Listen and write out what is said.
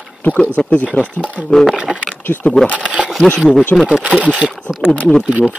Тук зад тези храсти е чиста гора. Ние ще ги увлечем нататък, вижте, удрите ги в